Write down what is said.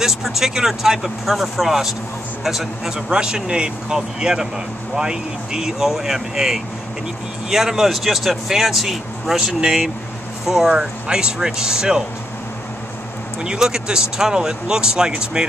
This particular type of permafrost has a Russian name called Yedoma, Yedoma. And Yedoma is just a fancy Russian name for ice-rich silt. When you look at this tunnel, it looks like it's made